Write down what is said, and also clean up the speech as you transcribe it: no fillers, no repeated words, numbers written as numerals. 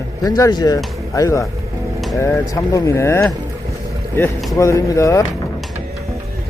벤자리지 아이가. 예, 참돔이네. 예, 축하드립니다.